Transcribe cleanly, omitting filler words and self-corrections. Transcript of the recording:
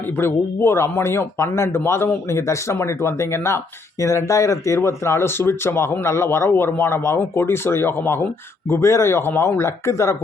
இப்படி ஒவ்வொரு அம்மனையும் 12 மாதமும் நீங்கள் தரிசனம் பண்ணிட்டு வந்தீங்கன்னா இந்த 2024 சுபிட்சமாகவும் நல்ல வரவு வருமானமாகவும் கோடீஸ்வர யோகமாகவும் குபேர யோகமாகவும் லக்கு தர.